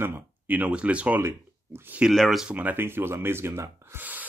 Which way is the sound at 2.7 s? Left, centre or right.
Right.